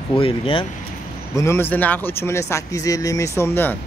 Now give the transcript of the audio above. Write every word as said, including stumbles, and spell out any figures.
Qo'yilgan. Bunimizni narxi uch million sakkiz yuz ellik ming so'mdan.